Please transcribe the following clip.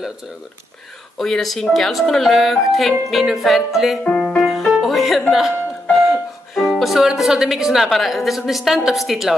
Og ég er að syngja alls konar lög tengd mínum ferli og hérna, og svo er þetta svolítið mikið svona bara, þetta er svolítið stand-up stíll á.